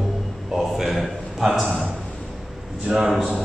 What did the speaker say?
Of partner. The general rules.